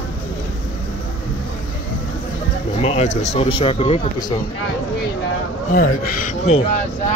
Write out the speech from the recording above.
Man, my eyes are so distracted. Let me put this on. All right, cool.